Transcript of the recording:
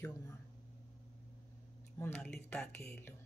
One. Una leave that girl alone.